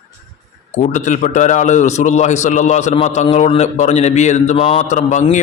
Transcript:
കൂട്ടത്തിൽപ്പെട്ട ഒരാൾ റസൂലുള്ളാഹി സ്വല്ലല്ലാഹു അലൈഹി വസല്ലമ തങ്ങളോട് പറഞ്ഞു, നബിയെ, എന്തുമാത്രം ഭംഗി.